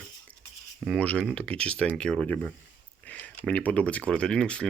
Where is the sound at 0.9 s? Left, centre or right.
Left.